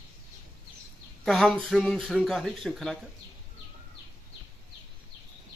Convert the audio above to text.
Kaham swrwngmung swrwngkha hwnwi chwng khnakha.